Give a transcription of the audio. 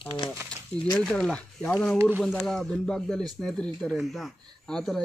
ಈಗ ಹೇಳ್ತಾರಲ್ಲ, ಯಾವ್ದಾನ ಊರಿಗೆ ಬಂದಾಗ ಬೆನ್ಭಾಗದಲ್ಲಿ ಸ್ನೇಹಿತರು ಇರ್ತಾರೆ ಅಂತ, ಆ ಥರ.